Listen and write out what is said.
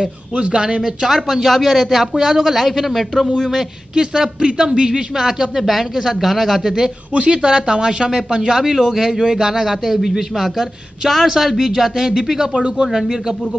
उस गाने में 4 पंजाबियां रहते हैं। आपको याद होगा life in a metro movie में किस तरह प्रीतम बीच बीच में आके अपने बैंड के साथ गाना गाते थे, उसी तरह तमाशा में पंजाबी लोग हैं जो ये गाना गाते हैं बीच बीच में आकर। 4 साल बीत जाते हैं, दीपिका पादुकोण रणबीर कपूर को।